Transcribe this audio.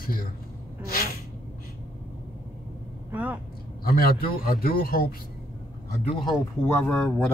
Here. Yeah. Well, I mean, I do hope whoever, whatever.